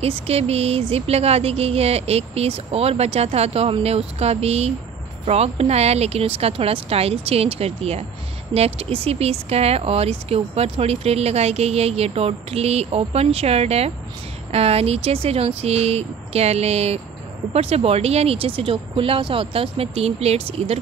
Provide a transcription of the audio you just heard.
इसके भी ज़िप लगा दी गई है। एक पीस और बचा था तो हमने उसका भी फ्रॉक बनाया, लेकिन उसका थोड़ा स्टाइल चेंज कर दिया है। नेक्स्ट इसी पीस का है और इसके ऊपर थोड़ी फ्रिल लगाई गई है। ये totally open shirt है। नीचे से जो सी कह लें ऊपर से बॉडी है, नीचे से जो खुला सा होता है उसमें 3 प्लेट्स इधर।